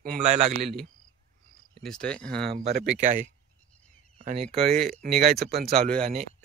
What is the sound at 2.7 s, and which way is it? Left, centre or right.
Speech, right.